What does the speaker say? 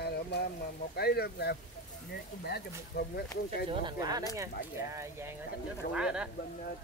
Một cái đó nè, nghe cũng bẻ cho một thùng á, có cây sửa thành quả đó nha. Vàng sắp sửa thành quả rồi đó.